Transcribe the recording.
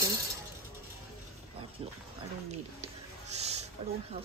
But no, I don't need it. I don't have.